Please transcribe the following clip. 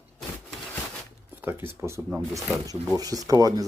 W taki sposób nam dostarczył. Było wszystko ładnie.